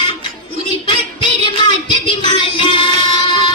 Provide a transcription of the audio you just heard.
ഉതിപ്പത്തര മാറ്റതി മാല.